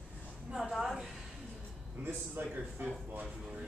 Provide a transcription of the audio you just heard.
No, dog. And this is like our fifth module.